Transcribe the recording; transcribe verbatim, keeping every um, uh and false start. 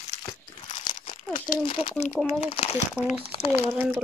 Va a ser un poco incómodo porque con esto estoy agarrando.